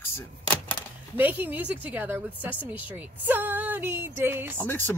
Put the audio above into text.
Making music together with Sesame Street. Sunny days. I'll make some.